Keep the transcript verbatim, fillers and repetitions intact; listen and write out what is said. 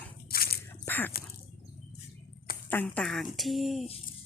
ผัก ต่างๆที่